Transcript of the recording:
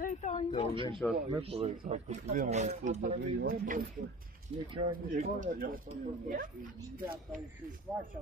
Нічого не стоїть.